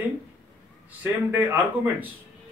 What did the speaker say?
Same day arguments.